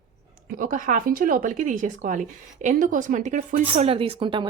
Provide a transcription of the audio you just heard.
ఒక half inch లోపలికి తీసేసుకోవాలి. ఎందుకోసం అంటే ఇక్కడ ఫుల్ షోల్డర్ తీసుకుంటాం.